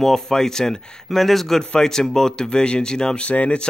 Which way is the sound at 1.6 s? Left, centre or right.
Centre.